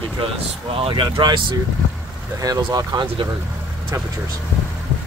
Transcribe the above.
Because, well, I got a dry suit that handles all kinds of different temperatures.